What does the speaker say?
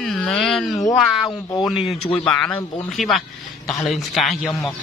មែនវ៉ាវបងប្អូននេះជួយបានហើយបងប្អូនគ្នាបាទតោះលេងស្កាយកមក។